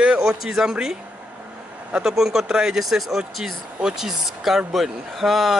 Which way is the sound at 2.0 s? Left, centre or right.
Centre.